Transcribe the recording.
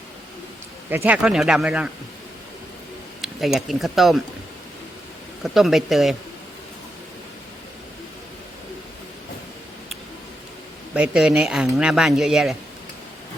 แต่แช่ข้าวเหนียวดำไว้แล้ว แต่อยากกินข้าวต้ม ข้าวต้มใบเตย ใบเตยในอ่างหน้าบ้านเยอะแยะเลย